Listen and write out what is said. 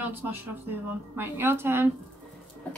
Don't smash it off the other one. Right, your turn.